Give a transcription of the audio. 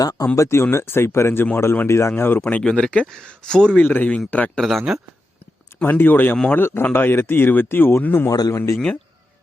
5105 model வண்டி தாங்க விற்பனைக்கு வந்திருக்கு. 4 wheel driving tractor தாங்க. வண்டியோடைய மாடல் 2021 மாடல் வண்டிங்க.